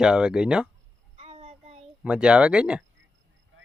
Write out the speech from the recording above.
આવે ગઈ ને? મજા આવે ગઈ ને?